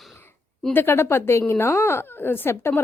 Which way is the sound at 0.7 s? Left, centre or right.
Left.